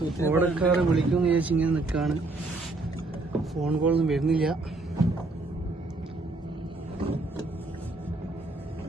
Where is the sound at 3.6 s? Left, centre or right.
Centre.